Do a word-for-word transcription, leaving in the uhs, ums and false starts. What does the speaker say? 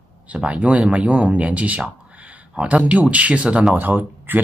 是吧？因为什么？因为我们年纪小，好，但六七十的老头绝。